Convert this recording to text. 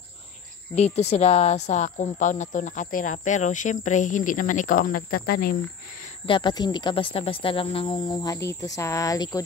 Dito sila sa compound na to nakatira. Pero syempre, hindi naman ikaw ang nagtatanim. Dapat hindi ka basta-basta lang nangunguha dito sa likod.